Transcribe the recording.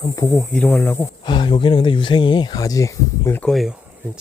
한번 보고 이동하려고. 아, 여기는 근데 유생이 아직일 거예요.